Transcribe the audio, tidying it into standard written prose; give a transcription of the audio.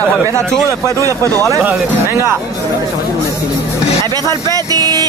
Pues empiezas tú, después tú y después tú, ¿vale? Vale. Venga. Empieza el Peti.